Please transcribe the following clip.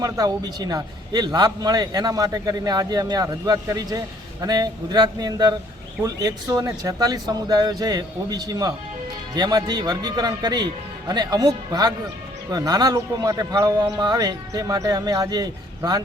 મળતા ઓબીસીના એ લાભ મળે એના માટે કરીને આજે અમે આ રજૂઆત કરી છે. અને ગુજરાતની અંદર કુલ 146 સમુદાયો છે ઓબીસીમાં, જેમાંથી વર્ગીકરણ કરી અને અમુક ભાગ નાના લોકો માટે ફાળવવામાં આવે તે માટે અમે આજે પ્રાંત.